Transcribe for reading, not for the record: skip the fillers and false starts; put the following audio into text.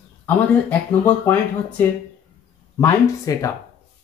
আমাদের 1 নম্বর পয়েন্ট হচ্ছে mind set up.